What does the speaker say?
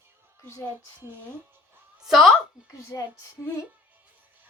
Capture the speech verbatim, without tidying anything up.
Grzeczni. Co? Grzeczni.